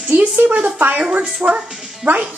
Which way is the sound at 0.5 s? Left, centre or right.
Right.